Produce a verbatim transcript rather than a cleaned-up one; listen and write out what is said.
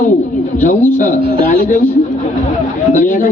જવું છે. ચાલી જવું. ગળી.